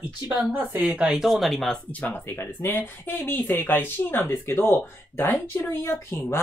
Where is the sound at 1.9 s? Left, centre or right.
Left.